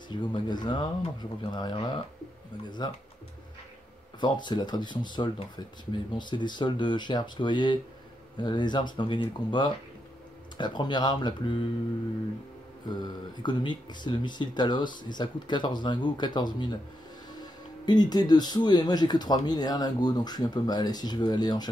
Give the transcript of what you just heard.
Si je vais au magasin, donc je reviens en arrière là, magasin. Vente, c'est la traduction de solde en fait. Mais bon, c'est des soldes chers, parce que vous voyez, les armes, c'est d'en gagner le combat. La première arme la plus économique, c'est le missile Talos, et ça coûte 14 lingots ou 14 000 unités de sous, et moi j'ai que 3000 et un lingot, donc je suis un peu mal. Et si je veux aller en chercher